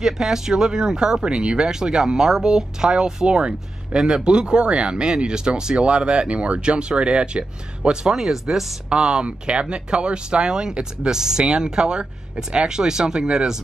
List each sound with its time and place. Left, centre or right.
0.0 s speech: centre
8.1 s speech: centre
8.8 s speech: right